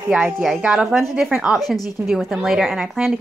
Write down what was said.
The idea. You got a bunch of different options you can do with them later, and I plan to